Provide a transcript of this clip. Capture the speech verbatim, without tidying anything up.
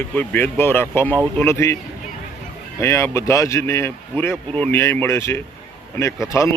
કોઈ ભેદભાવ રાખવામાં આવતો નથી. અહીંયા બધા જને પૂરેપૂરો ન્યાય મળે છે અને કથાનું.